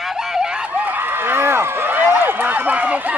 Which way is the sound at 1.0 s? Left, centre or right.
Right.